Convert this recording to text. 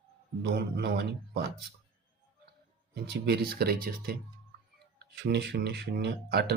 2, 9 आणि 5 यांची बेरीज करायची असते. 0 0 0 8.